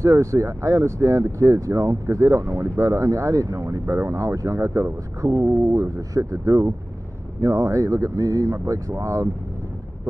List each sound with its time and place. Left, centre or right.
0.0 s speech: right
5.2 s speech: right